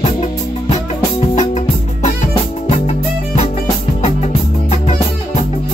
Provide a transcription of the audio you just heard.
(no speech)